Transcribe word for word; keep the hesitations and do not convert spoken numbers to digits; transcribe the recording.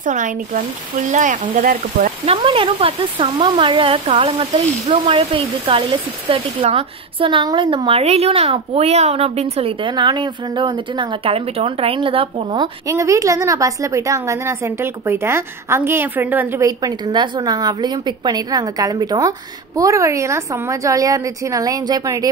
So நான் இன்னைக்கு வந்து ஃபுல்லாக அங்கே தான் இருக்க போகிறேன். நம்ம நேரம் பார்த்து செம்ம மழை, காலங்காத்தால இவ்வளோ மழை பெய்யுது காலையில் சிக்ஸ் தேர்ட்டிக்கெலாம். ஸோ நாங்களும் இந்த மழையிலையும் நாங்கள் போயே ஆகணும் அப்படின்னு சொல்லிட்டு நானும் என் ஃப்ரெண்டும் வந்துட்டு நாங்கள் கிளம்பிட்டோம். ட்ரெயினில் தான் போனோம். எங்கள் வீட்டிலேருந்து நான் பஸ்ஸில் போயிட்டு அங்கேருந்து நான் சென்ட்ரலுக்கு போயிட்டேன். அங்கேயே என் ஃப்ரெண்டு வந்துட்டு வெயிட் பண்ணிட்டு இருந்தா. ஸோ நாங்கள் அவளையும் பிக் பண்ணிட்டு நாங்கள் கிளம்பிட்டோம். போகிற வழியெல்லாம் செம்ம ஜாலியாக இருந்துச்சு, நல்லா என்ஜாய் பண்ணிட்டே.